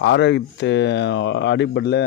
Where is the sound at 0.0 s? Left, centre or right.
Left.